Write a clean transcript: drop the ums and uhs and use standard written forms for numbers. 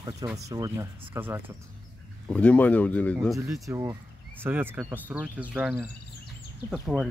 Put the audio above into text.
Хотелось сегодня сказать. Вот, внимание уделить, да? Уделить его советской постройке здания. Это туалет.